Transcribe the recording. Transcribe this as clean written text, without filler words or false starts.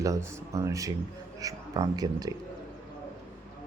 Launch Mymensingh প্রাণকেন্দ্রিক।